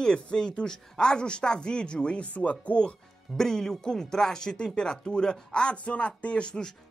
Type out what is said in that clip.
Efeitos, ajustar vídeo em sua cor, brilho, contraste, temperatura, adicionar textos,